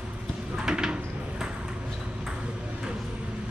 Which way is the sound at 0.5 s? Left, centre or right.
Centre.